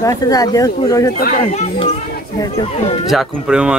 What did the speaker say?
Graças a Deus, por hoje eu estou tranquila. Já comprei uma.